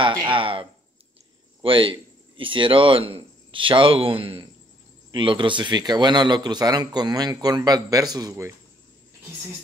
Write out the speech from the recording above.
Güey, hicieron Shogun. Lo crucifica. Bueno, lo cruzaron con Mortal Kombat Versus, güey. ¿Qué es esto?